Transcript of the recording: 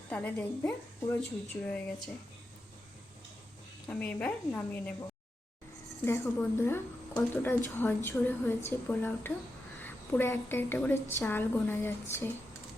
তাহলে দেখবে পুরো ঝুরঝুরে হয়ে গেছে। আমি এবার নামিয়ে নেব। দেখো বন্ধুরা, কতটা ঝরঝরে হয়েছে পোলাওটা, পুরো একটা একটা করে চাল গোনা যাচ্ছে।